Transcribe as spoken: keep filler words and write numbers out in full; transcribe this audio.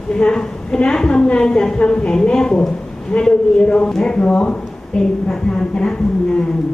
นะคะคณะทำงานจัดทำแผนแม่บทนะคะโดยมีรองแวดล้อมเป็นประธานคณะทำงาน